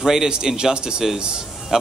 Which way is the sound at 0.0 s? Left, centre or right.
Centre.